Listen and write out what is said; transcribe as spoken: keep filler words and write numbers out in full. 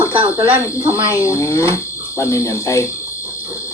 เก่าตอนแรกมันกินข้าวใหม่ อืมบ้านเนียนๆไป